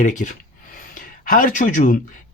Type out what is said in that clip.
Gerekir. Her çocuğun